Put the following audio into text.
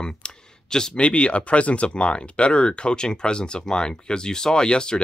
just maybe a presence of mind, better coaching presence of mind, because you saw yesterday.